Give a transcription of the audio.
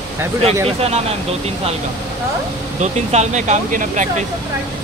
Habit हो गया। Practice है ना मैम, 2-3 साल का। हाँ? 2-3 साल में काम किया ना प्रैक्टिस।